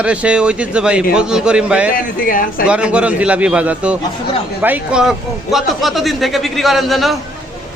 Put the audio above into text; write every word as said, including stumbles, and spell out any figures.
সেই ঐতিহ্যবাহী ফজলুল করিম ভাইয়ের গরম গরম জিলাপি ভাজা। তো ভাই, ক- কত কতদিন থেকে বিক্রি করেন যেন?